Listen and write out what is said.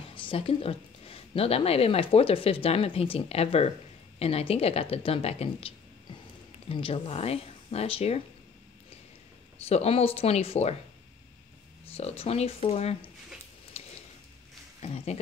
Second or no, that might have been my fourth or fifth diamond painting ever. And I think I got that done back in July last year. So almost 24. So 24. And I think